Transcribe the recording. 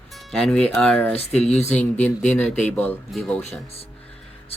And we are still using dinner table devotions.